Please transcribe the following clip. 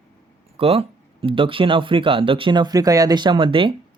क दक्षिण आफ्रिका. दक्षिण आफ्रिका या देशामध्ये.